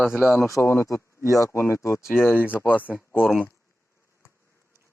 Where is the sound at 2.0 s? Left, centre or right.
Centre.